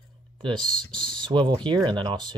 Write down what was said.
This swivel here, and then also